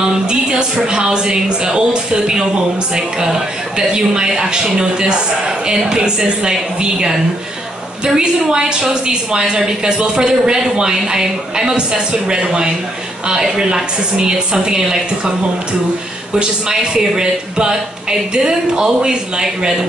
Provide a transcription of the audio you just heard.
Details from housings, old Filipino homes, like that you might actually notice in places like Vigan. The reason why I chose these wines are because, well, for the red wine, I'm obsessed with red wine. It relaxes me. It's something I like to come home to, which is my favorite. But I didn't always like red